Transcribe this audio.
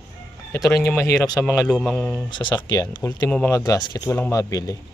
Ito rin yung mahirap sa mga lumang sasakyan. Ultimo mga gasket, walang mabili.